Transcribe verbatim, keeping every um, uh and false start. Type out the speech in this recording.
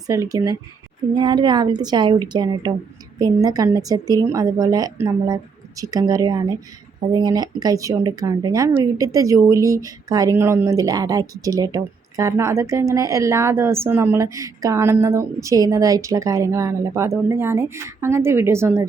കളിക്കുന്നത്. പിന്നെ ഞാൻ രാവിലത്തെ ചായ കുടിക്കുകയാണ് കേട്ടോ. പിന്നെ കണ്ണച്ചത്തിരിയും അതുപോലെ നമ്മളെ ചിക്കൻ കറിയുമാണ്. അതിങ്ങനെ കഴിച്ചുകൊണ്ട് നിൽക്കുകയാണ് കേട്ടോ. ഞാൻ വീട്ടിലത്തെ ജോലി കാര്യങ്ങളൊന്നും ഇതിൽ ആഡാക്കിയിട്ടില്ല കേട്ടോ. കാരണം അതൊക്കെ ഇങ്ങനെ എല്ലാ ദിവസവും നമ്മൾ കാണുന്നതും ചെയ്യുന്നതായിട്ടുള്ള കാര്യങ്ങളാണല്ലോ. അപ്പോൾ അതുകൊണ്ട് ഞാൻ അങ്ങനത്തെ വീഡിയോസൊന്നും.